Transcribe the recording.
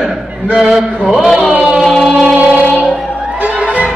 Nicole.